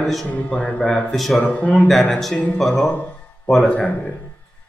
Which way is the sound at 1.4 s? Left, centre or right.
Left.